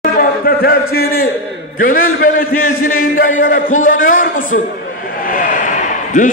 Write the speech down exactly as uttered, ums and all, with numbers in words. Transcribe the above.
Mart'ta tercihini gönül belediyeciliğinden yana kullanıyor musun?